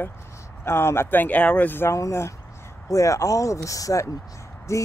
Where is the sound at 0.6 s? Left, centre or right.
Left.